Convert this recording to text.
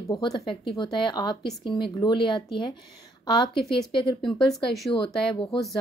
बहुत इफेक्टिव होता है, आपकी स्किन में ग्लो ले आती है। आपके फेस पे अगर पिंपल्स का इशू होता है बहुत।